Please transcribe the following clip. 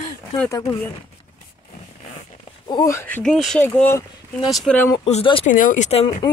Tá com medo. O guincho chegou e nós furamos os dois pneus. Estamos